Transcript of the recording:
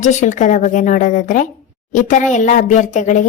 ಅರ್ಜಿ ಶುಲ್ಕದ ಬಗ್ಗೆ ನೋಡೋದಾದ್ರೆ, ಇತರ ಎಲ್ಲ ಅಭ್ಯರ್ಥಿಗಳಿಗೆ.